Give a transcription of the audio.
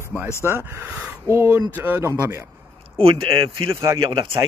Meister und noch ein paar mehr. Und viele fragen ja auch nach